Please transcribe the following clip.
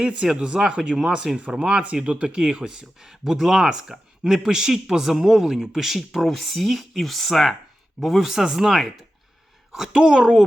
До заходів масової інформації, до таких ось. Будь ласка, не пишіть по замовленню, пишіть про всіх і все, бо ви все знаєте. Хто робить?